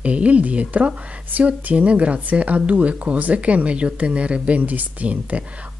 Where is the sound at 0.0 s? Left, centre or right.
Right.